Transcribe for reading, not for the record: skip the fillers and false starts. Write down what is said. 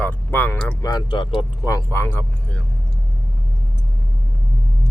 อดกว้างนะครับลานจอดรถกว้างขวางครับพี่น้อง